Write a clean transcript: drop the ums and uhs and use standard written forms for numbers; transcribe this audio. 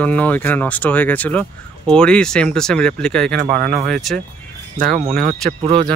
জন্য এখানে নষ্ট হয়ে গেছিলো, ওরই same to same replica এখানে বানানো হয়েছে। দেখো মনে হচ্ছে পুরো যেন।